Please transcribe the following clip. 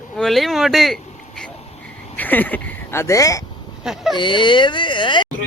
പൊളി മോട്ട്. അതെ, ഏത്?